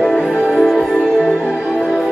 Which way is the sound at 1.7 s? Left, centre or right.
Centre.